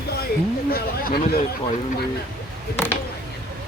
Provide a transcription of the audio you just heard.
มันไม่ได้ปล่อยมันไป